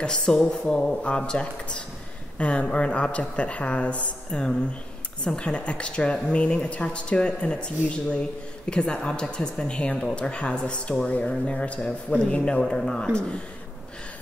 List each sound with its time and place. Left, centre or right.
0.0 s speech: centre